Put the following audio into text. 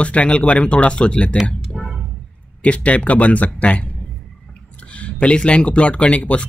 उस ट्रायंगल के बारे में थोड़ा सोच लेते हैं किस टाइप का बन सकता है। पहले इस लाइन को प्लॉट करने की कोशिश।